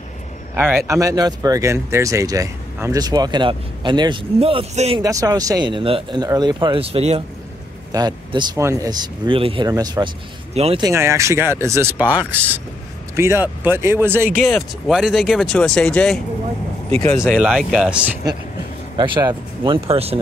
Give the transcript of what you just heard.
All right, I'm at North Bergen. There's AJ. I'm just walking up, and there's nothing. That's what I was saying in the earlier part of this video, that this one is really hit or miss for us. The only thing I actually got is this box. It's beat up, but it was a gift. Why did they give it to us, AJ? Because they like us. Actually, I have one person.